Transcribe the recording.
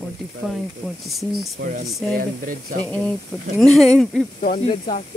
45, 46, 47, 48, 49, 50. 200 sa akin.